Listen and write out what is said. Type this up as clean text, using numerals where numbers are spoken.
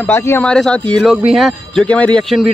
बाकी हमारे साथ ये लोग भी हैं जो कि हमारी रिएक्शन।